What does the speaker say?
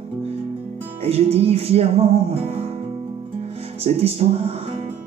Et je dis fièrement cette histoire.